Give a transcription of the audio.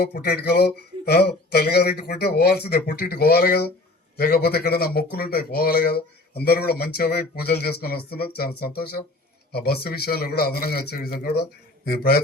పుట్టెంటుకలో తల్లిగారింటికి ఉంటే పోవాల్సిందే, పుట్టింటికి పోవాలి కదా, లేకపోతే ఎక్కడైనా మొక్కులు ఉంటాయి పోవాలి కదా. అందరూ కూడా మంచిగా పోయి పూజలు చేసుకొని వస్తున్నారు, చాలా సంతోషం. ఆ బస్సు విషయంలో కూడా అదనంగా వచ్చే విధంగా కూడా నేను ప్రయత్నం.